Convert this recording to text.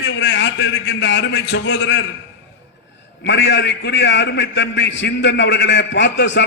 உரை ஆற்ற இருக்கின்ற அருமை சகோதரர் மரியாதைக்குரிய அருமை தம்பி சிந்தன் அவர்களே, பார்த்த.